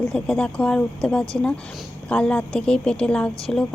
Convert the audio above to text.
থেকে দেখো আর উঠতে পারছি না, কাল রাত থেকেই পেটে লাগছিল।